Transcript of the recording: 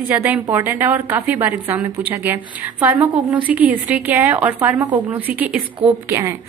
ज्यादा इंपॉर्टेंट है और काफी बार एग्जाम में पूछा गया है। फार्माकोग्नोसी की हिस्ट्री क्या है और फार्माकोग्नोसी के स्कोप क्या है।